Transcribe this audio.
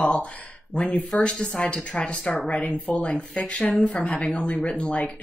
When you first decide to try to start writing full-length fiction from having only written like